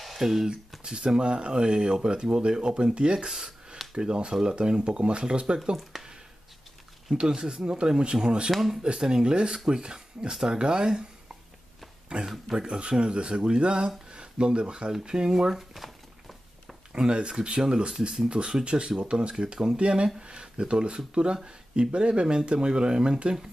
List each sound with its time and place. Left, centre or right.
0.0 s a sound: centre
0.8 s speech: right
5.9 s a sound: centre
7.2 s speech: centre
8.5 s speech: centre
8.8 s speech: centre
12.5 s speech: right; by 16.7 s centre
16.9 s speech: right